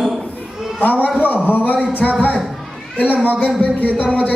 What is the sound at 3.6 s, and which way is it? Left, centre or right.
Speech, left.